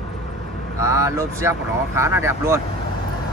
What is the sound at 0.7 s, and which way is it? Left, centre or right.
Speech, centre.